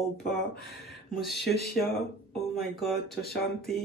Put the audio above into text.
Helpen. Mijn zusje, oh my god, Joshanti.